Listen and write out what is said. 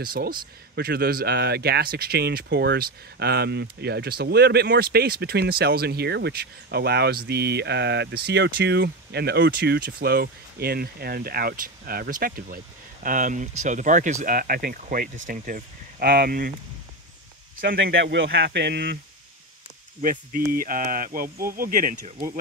Lenticels, which are those gas exchange pores. Yeah, just a little bit more space between the cells in here, which allows the CO2 and the O2 to flow in and out, respectively. So the bark is, I think, quite distinctive. Something that will happen with the, well, we'll get into it.